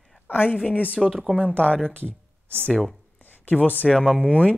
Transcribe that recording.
Aí vem esse outro comentário aqui, seu, que você ama muito.